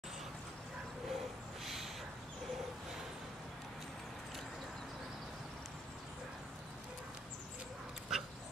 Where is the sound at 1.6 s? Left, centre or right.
Centre.